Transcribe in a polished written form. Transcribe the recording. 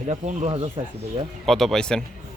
এটা 15,000 চাইছি ভাইয়া। কত পাইছেন?